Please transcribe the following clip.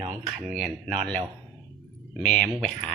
น้องขันเงินนอนเร็ว แม่มึงไปหา